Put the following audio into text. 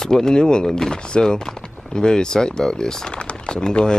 What the new one gonna be. So I'm very excited about this. So I'm gonna go ahead.